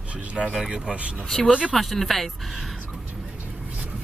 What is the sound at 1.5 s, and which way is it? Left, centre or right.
Speech, right.